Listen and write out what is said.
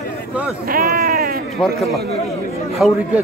تبارك الله. حولي.